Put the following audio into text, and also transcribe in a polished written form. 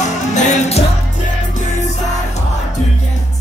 Men katten busar hard to get.